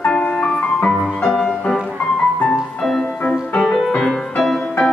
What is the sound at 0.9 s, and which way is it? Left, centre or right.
Music, centre.